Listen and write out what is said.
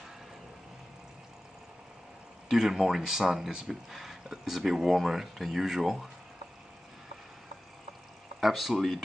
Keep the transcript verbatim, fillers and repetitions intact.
Due to the morning sun, it's a bit, it's a bit warmer than usual. Absolutely.